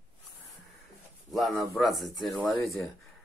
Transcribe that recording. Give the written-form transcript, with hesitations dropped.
Ладно, братцы, теперь ловите.